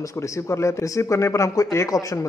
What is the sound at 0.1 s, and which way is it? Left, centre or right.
Speech, left.